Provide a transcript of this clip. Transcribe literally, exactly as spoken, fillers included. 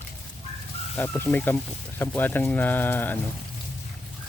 Tapos may kampu, sampu atang na ano.